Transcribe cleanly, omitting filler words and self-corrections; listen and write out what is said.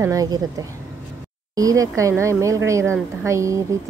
ಚೆನ್ನಾಗಿರುತ್ತೆ. ಹೀರೆಕಾಯಿನ ಮೇಲ್ಗಡೆ ಇರೋಂತಹ ಈ ರೀತಿ.